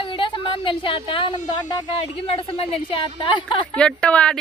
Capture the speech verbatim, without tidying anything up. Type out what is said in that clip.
Video ಸಂಬಂಧ ನೆನ್ಸಿ ಆತ, ನಮ್ ದೊಡ್ಡ ಅಕ್ಕ ಅಡ್ಗಿ ಮಾಡೋ ಸಂಬಂಧ ನೆನ್ಸಿ ಆತ. ಎಟ್ಟವ.